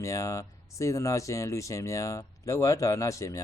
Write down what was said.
များ၊ စေတနာရှင်အလှူရှင်များ၊ လုပ်အားဒါနရှင်များ။